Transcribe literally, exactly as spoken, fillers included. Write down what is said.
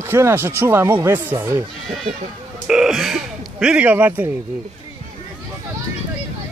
Ona što čuva mog Mesija, ej. Vidi ga materi, di.